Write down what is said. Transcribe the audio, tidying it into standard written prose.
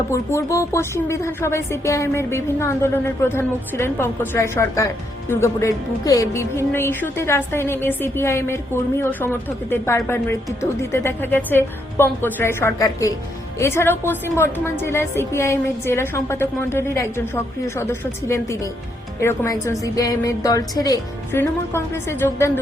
দুর্গাপুর পূর্ব ও পশ্চিম বিধানসভায় সিপিআইএম এর বিভিন্ন আন্দোলনের প্রধান মুখ ছিলেন পঙ্কজ রায় সরকার। দুর্গাপুরের বুকে বিভিন্ন ইস্যুতে রাস্তায় নেমে সিপিআইএম এর কর্মী ও সমর্থকদের বারবার নেতৃত্ব দিতে দেখা গেছে পঙ্কজ রায় সরকারকে। এছাড়াও পশ্চিম বর্ধমান জেলায় সিপিআইএম এর জেলা সম্পাদক মণ্ডলীর একজন সক্রিয় সদস্য ছিলেন তিনি। এরকম একজন সিপিআইএম এর দল ছেড়ে তৃণমূল কংগ্রেসে যোগদান।